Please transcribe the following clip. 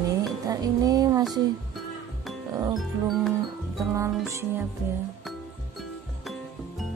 Ini masih belum terlalu siap ya.